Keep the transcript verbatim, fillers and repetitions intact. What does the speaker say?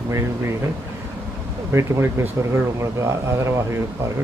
மகிழ்வீர்கள். வேற்றுமொழி பேசுபவர்கள் உங்களுக்கு ஆதரவாக இருப்பார்கள்.